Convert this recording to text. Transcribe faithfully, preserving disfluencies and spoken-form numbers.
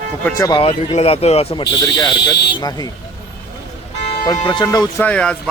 फुकटच्या भावात विकला जातोय असं म्हटलं तरी काही हरकत नाही. पण प्रचंड उत्साह आहे आज.